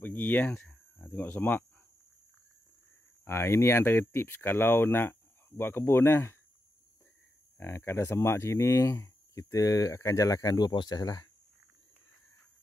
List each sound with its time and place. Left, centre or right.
0.0 s speech: left
3.3 s speech: left
7.5 s speech: left
10.7 s speech: left